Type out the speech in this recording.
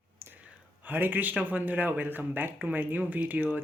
হরে কৃষ্ণ বন্ধুরা, welcome back to my new video.